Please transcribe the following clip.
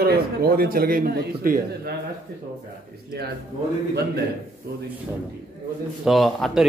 2 दिन चल गई, छुट्टी है। इसलिए आज बंद है, 2 दिन। तो आतो।